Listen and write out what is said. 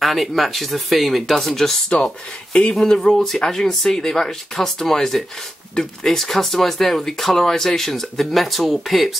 And it matches the theme, it doesn't just stop. Even the royalty, as you can see, they've actually customized it. It's customized there with the colorizations, the metal pips.